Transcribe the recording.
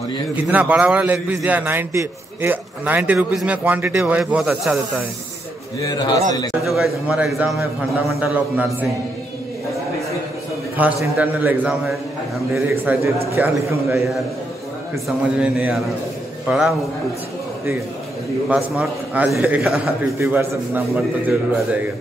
कितना बड़ा बड़ा लेग पीस दिया है, 90 रुपीज़ में क्वांटिटी भाई बहुत अच्छा देता है। ये रहा जो गाइस हमारा एग्जाम है fundamental of nursing, first internal exam है। I am very excited, क्या लिखूंगा यार कुछ समझ में नहीं आ रहा, पढ़ा हूँ कुछ, ठीक है, पास मार्क आ जाएगा, 50% नंबर तो जरूर आ जाएगा।